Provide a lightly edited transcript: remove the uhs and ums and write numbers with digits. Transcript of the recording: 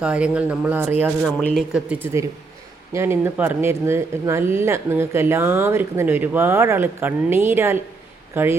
കാര്യങ്ങൾ നമ്മളറിയാതെ നമ്മളിലേക്ക് എത്തിച്ചു തരും. ഞാൻ ഇന്ന് പറഞ്ഞു തരുന്നത് നല്ല നിങ്ങൾക്ക് എല്ലാവർക്കും തന്നെ ഒരുപാട് ആൾ കണ്ണീരാൽ.